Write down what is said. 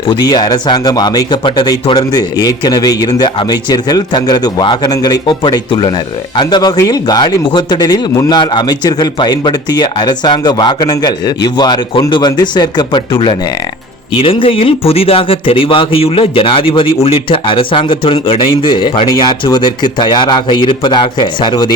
புதிய அரசாங்கம் அமைக்கப்பட்டதை தொடர்ந்து ஏற்கனவே இருந்த அமைச்சர்கள் தங்களது வாகனங்களை ஒப்படைத்துள்ளனர். அந்த வகையில் காலி முகத்திடலில் முன்னாள் அமைச்சர்கள் பயன்படுத்திய அரசாங்க வாகனங்கள் இவ்வாறு கொண்டு வந்து சேர்க்கப்பட்டுள்ளன. இலங்கையில் புதிதாக தெரிவாகியுள்ள ஜனாதிபதி உள்ளிட்ட அரசாங்கத்துடன் இணைந்து பணியாற்றுவதற்கு தயாராக இருப்பதாக சர்வதேச